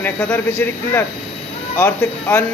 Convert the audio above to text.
Ne kadar becerikliler. Artık anne.